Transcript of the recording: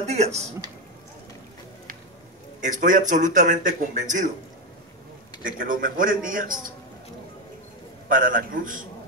Días. Estoy absolutamente convencido de que los mejores días para la Cruz.